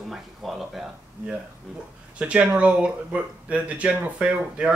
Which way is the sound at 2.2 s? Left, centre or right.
Centre.